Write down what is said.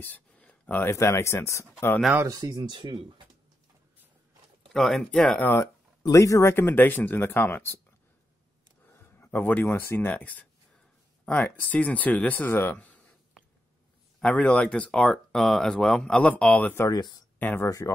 If that makes sense. Now to season 2. And yeah, leave your recommendations in the comments of what do you want to see next. All right, season 2. This is a... I really like this art as well. I love all the 30th anniversary